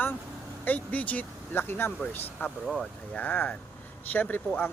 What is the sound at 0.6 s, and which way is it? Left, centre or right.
Speech, centre.